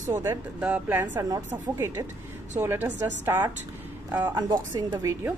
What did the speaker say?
So that the plants are not suffocated. So let us just start unboxing the video.